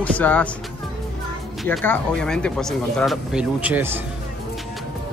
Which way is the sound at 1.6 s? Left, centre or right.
Centre.